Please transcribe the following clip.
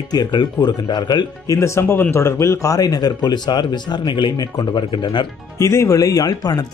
வைத்தியர்கள் கூறுகின்றார்கள். இந்த சம்பவம் தொடர்பில் காரைநகர் போலீசார் விசாரணைகளை மேற்கொண்டு வருகின்றனர். இதேவேளை யாழ்ப்பாணத்தில்